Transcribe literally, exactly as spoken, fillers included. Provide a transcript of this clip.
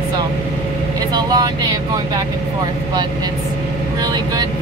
So it's a long day of going back and forth, but it's really good.